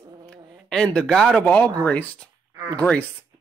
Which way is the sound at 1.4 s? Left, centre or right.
Centre.